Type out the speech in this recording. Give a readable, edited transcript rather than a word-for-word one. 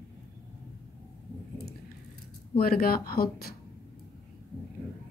وارجع أحط.